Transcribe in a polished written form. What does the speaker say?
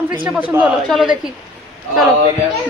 ফ্রিজটা পছন্দ হলো? চলো দেখি, চলো।